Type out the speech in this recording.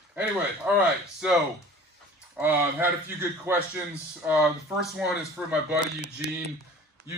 Anyway, all right, so had a few good questions. The first one is for my buddy Eugene.